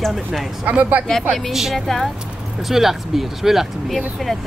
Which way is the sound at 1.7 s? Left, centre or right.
Centre.